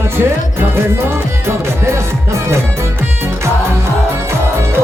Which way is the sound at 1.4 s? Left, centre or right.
Right.